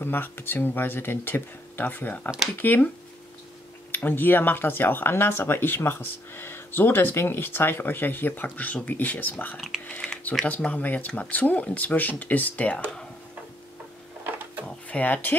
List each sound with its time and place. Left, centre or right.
0.0 s speech: left
3.9 s speech: left
14.9 s speech: left